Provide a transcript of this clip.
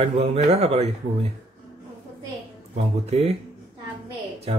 Selain bawang merah apa lagi bumbunya? Bawang putih. Bawang putih, Cabe.